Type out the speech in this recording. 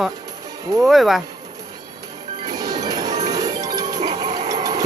โอ้ยว่ะ